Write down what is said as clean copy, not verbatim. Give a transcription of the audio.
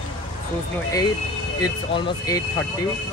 सोच्नु 8, it's almost 8:30.